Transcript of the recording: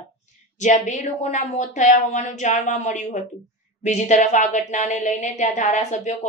જ્યાં બે લોકોના મોત થયા હોવાનું જાણવા મળ્યું હતું. બીજી તરફ આ ઘટનાને લઈને ત્યાં ધારાસભ્યો.